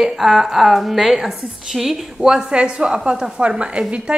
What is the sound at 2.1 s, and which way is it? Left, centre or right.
Speech, right.